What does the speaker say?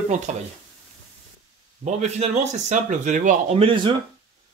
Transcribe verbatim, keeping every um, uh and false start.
Le plan de travail. Bon, mais finalement, c'est simple, vous allez voir, on met les œufs.